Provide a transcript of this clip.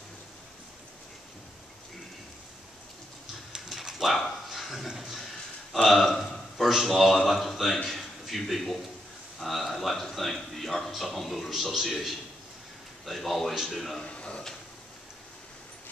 Wow. First of all, I'd like to thank a few people. I'd like to thank the Arkansas Home Builders Association. They've always been a